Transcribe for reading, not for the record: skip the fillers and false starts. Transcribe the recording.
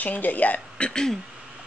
Change it yet.